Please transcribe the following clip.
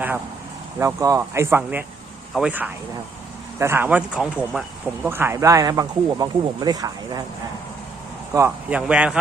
นะครับ แล้วก็ไอ้ฝั่งเนี้ยเอาไว้ขายนะครับ แต่ถามว่าของผมอ่ะผมก็ขายได้นะบางคู่อะบางคู่ผมไม่ได้ขายนะครับ ก็อย่างแวน